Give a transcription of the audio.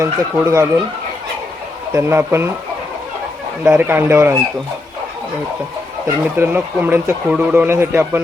त्यांचं खोड घालून त्यांना आपण डायरेक्ट अंड्यावर आणतो. तर मित्रांनो, कोंबड्यांचं खोड उडवण्यासाठी आपण.